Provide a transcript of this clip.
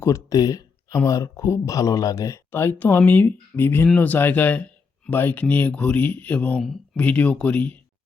করতে আমার খুব ভালো লাগে। তাই তো আমি বিভিন্ন জায়গায় বাইক নিয়ে ঘুরি এবং ভিডিও করি।